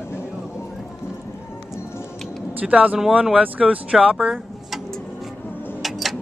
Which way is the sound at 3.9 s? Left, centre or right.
Centre.